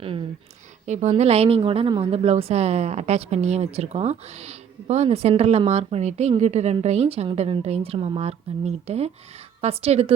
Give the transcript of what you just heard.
இப்போ வந்து லைனிங்கோட நம்ம வந்து ப்ளவுஸை அட்டாச் பண்ணியே வச்சுருக்கோம். இப்போது அந்த சென்டரில் மார்க் பண்ணிவிட்டு இங்கிட்டு 2.5 இன்ச், அங்கிட்டு 2.5 இன்ச் நம்ம மார்க் பண்ணிவிட்டு ஃபஸ்ட்டு எடுத்து.